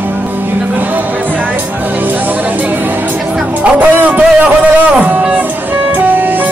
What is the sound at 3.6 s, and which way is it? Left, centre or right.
Music, right.